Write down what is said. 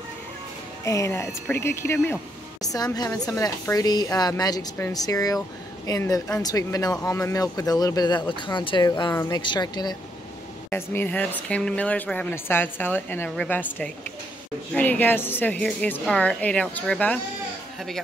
And it's a pretty good keto meal. So I'm having some of that fruity Magic Spoon cereal in the unsweetened vanilla almond milk with a little bit of that Lakanto extract in it. As me and Hubs came to Miller's, we're having a side salad and a ribeye steak. Alrighty, guys, so here is our 8-ounce ribeye. Hubby got